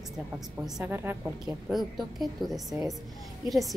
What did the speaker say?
Extra Packs puedes agarrar cualquier producto que tú desees y recibir.